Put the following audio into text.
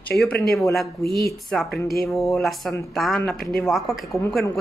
Cioè io prendevo la Guizza, prendevo la Sant'Anna, prendevo acqua che comunque non